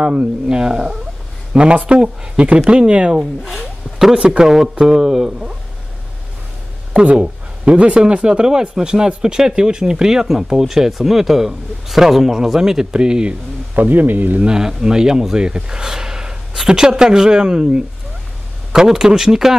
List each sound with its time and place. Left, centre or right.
0.0 s speech: centre
3.6 s zipper: centre
4.2 s speech: right
4.5 s speech: centre
7.1 s speech: right
13.7 s speech: right
14.4 s speech: centre